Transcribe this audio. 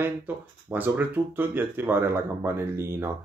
Ma soprattutto di attivare la campanellina.